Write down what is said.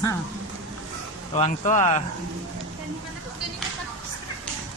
Tuwang-tuwa.